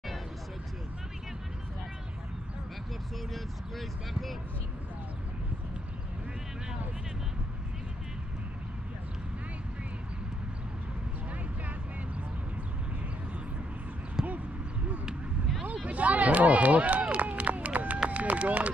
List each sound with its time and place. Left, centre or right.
14.2 s basketball bounce: centre
15.6 s run: right